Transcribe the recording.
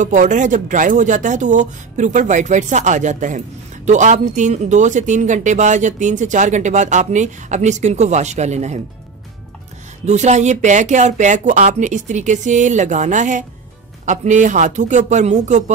Powder है जब dry हो जाता है तो वो फिर ऊपर वाइट वाइट सा आ जाता है। तो आपने 2 से 3 घंटे बाद या 3 से 4 घंटे बाद आपने अपनी स्किन को वॉश कर लेना है। दूसरा ये पैक है और पैक को आपने इस तरीके से लगाना है अपने हाथों के ऊपर, मुंह के ऊपर।